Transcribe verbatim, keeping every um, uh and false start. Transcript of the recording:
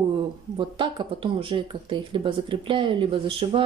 Вот так, а потом уже как-то их либо закрепляю, либо зашиваю.